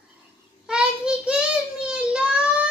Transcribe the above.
And he gave me a